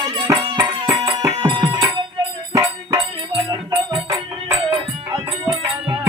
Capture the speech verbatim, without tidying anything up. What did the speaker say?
வளர்த்தவன்.